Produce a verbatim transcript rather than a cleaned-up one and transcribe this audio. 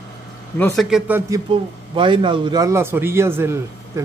No sé qué tan tiempo vayan a durar las orillas del, del